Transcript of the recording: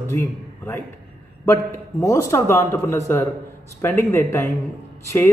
Dream, right? But most of the entrepreneurs are spending their time chasing.